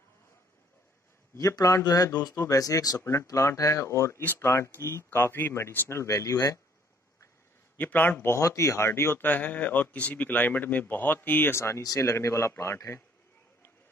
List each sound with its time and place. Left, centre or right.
1.4 s a man's voice: left
3.0 s speech: left
3.4 s speech: left
7.7 s speech: left
8.4 s speech: left
9.2 s speech: left
11.5 s speech: left